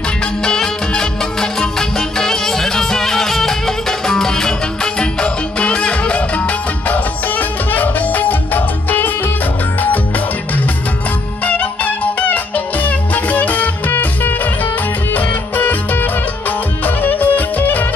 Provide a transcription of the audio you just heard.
Sen de sağ olasın.